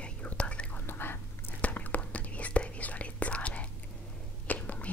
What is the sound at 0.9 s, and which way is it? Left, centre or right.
Whispering, left.